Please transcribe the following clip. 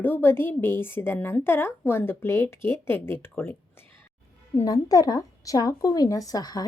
ಎರಡೂ ಬದಿ ಬೇಯಿಸಿದ ನಂತರ ಒಂದು ಪ್ಲೇಟ್ಗೆ ತೆಗೆದಿಟ್ಕೊಳ್ಳಿ. ನಂತರ ಚಾಕುವಿನ ಸಹಾಯ.